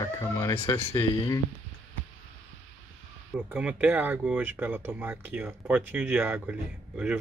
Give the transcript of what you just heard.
Caraca, mano, isso é feio, hein? Colocamos até água hoje pra ela tomar aqui, ó. Potinho de água ali. Hoje eu